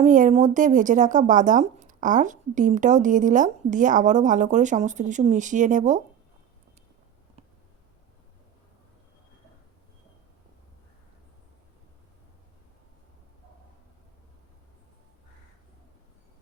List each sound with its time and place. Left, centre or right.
0.0 s speech: right